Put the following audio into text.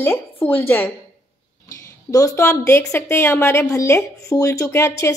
भल्ले फूल जाएं। दोस्तों आप देख सकते हैं हमारे भल्ले फूल चुके हैं अच्छे।